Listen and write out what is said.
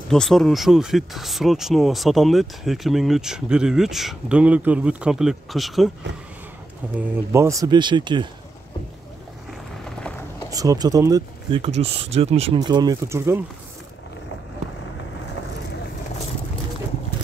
Достор, ушул Фит срочно сатам дейт. 2003, 1.3, дөңгөлөктөр бүт комплект, кышкы. Баасы 5,2 сурап жатам дейт. 270 миң километр жүргөн.